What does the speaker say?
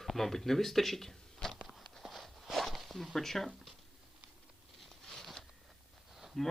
Мабуть, не вистачить. Ну, хоча.